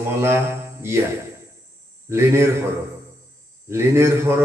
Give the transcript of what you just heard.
মলা ইয়া, লিনের হরফ। লিনের হরফ।